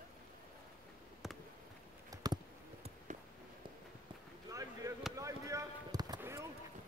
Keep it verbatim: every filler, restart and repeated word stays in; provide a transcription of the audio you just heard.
So bleiben wir, so bleiben wir. Leo.